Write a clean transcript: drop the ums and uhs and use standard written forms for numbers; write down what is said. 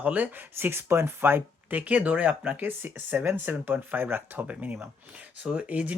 তাহলে 6.5 থেকে ধরে আপনাকে 7, 7.5 রাখতে হবে মিনিমাম। সো এই।